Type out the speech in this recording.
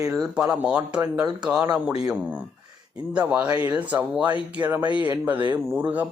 பல மாற்றங்கள் காண முடியும். இந்த வகையில் செவ்வாய்க்கிழமை என்பது முருகப்.